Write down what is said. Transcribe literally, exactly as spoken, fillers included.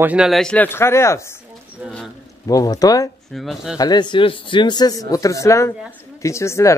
Mashinalar ishlab chiqaryapsiz. Bobotoy, Tushunmasiz. Qalay, tuzukmisiz? O'tiribsizlarmi? Tinchmisizlar?